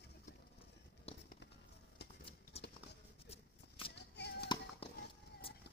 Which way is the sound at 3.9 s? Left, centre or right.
Left.